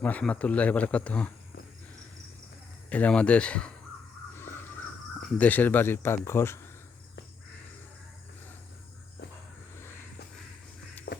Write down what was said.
রহমতুল্লাহ বারাকাতুহু। এটা আমাদের দেশের বাড়ির পাকঘর।